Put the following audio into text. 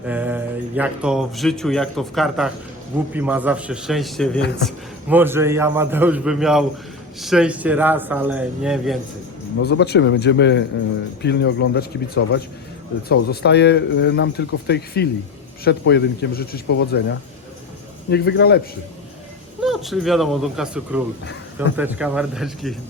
Jak to w życiu, jak to w kartach, głupi ma zawsze szczęście, więc może i Amadeusz by miał szczęście raz, ale nie więcej. No zobaczymy, będziemy pilnie oglądać, kibicować. Co, zostaje nam tylko w tej chwili przed pojedynkiem życzyć powodzenia. Niech wygra lepszy. No, czyli wiadomo, Don Kasjo król. Piąteczka, mordeczki.